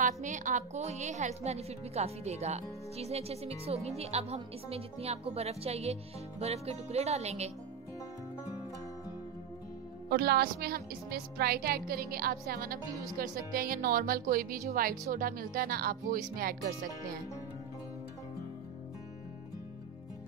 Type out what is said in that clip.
साथ में आपको ये हेल्थ बेनिफिट भी काफ़ी देगा। चीज़ें अच्छे से मिक्स हो गई थी। अब हम इसमें जितनी आपको बर्फ़ चाहिए बर्फ़ के टुकड़े डालेंगे और लास्ट में हम इसमें स्प्राइट ऐड करेंगे। आप 7 अप भी यूज़ कर सकते हैं या नॉर्मल कोई भी जो वाइट सोडा मिलता है ना, आप वो इसमें ऐड कर सकते हैं।